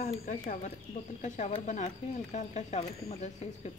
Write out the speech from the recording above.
हल्का शावर, बोतल का शावर बना के हल्का हल्का शावर की मदद से इस पे।